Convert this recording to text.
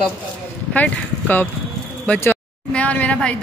हट कप बच्चों, मैं और मेरा भाई।